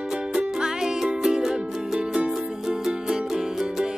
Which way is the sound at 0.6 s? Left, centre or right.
Centre.